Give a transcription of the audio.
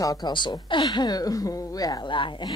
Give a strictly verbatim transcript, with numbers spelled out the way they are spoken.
Hardcastle. Oh, well, I...